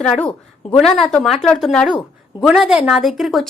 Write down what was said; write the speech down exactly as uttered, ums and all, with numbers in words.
గుణ నాతో మాట్లాడుతున్నాడు, గుణ నా దగ్గరికి వచ్చి.